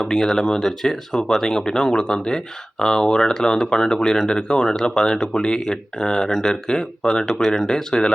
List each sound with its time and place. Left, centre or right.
0.0 s speech: centre